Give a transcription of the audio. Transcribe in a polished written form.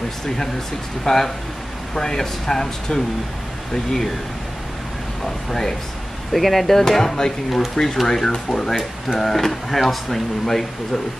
It's 365 crafts times 2 a year. A lot of crafts. We're gonna do the. I'm making a refrigerator for that house thing we made. Was that?